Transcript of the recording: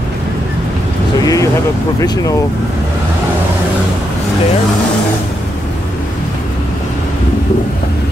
So here you have a provisional stairs.